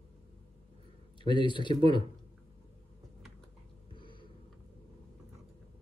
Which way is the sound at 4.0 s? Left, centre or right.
Centre.